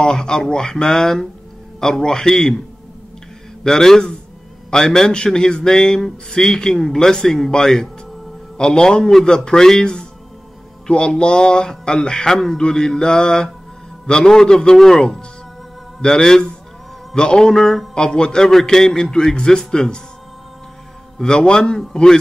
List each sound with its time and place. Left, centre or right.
0.0 s a man's voice: centre
3.6 s a man's voice: centre
21.2 s a man's voice: centre